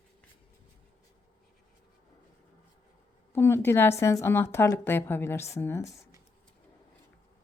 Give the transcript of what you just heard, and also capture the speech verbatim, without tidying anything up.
Bunu dilerseniz anahtarlık da yapabilirsiniz.